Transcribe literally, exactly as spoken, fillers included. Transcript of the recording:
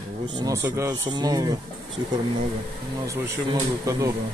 У нас, оказывается, много. Цифр много. У нас вообще много кодов.